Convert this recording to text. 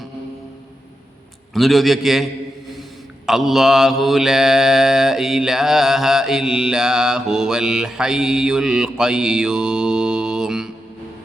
ഒന്നുകൂടി ഓതിയൊക്കെ. അല്ലാഹു ലാ ഇലാഹ ഇല്ലാ ഹുവൽ ഹയ്യുൽ ഖയ്യൂം.